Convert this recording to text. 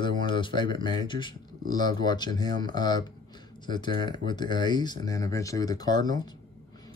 One of those favorite managers. Loved watching him sit there with the A's and then eventually with the Cardinals.